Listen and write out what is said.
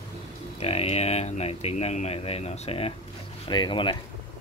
Cái này tính năng này đây nó sẽ đây các bạn này.